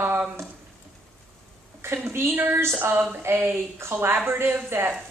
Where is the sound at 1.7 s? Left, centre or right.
Right.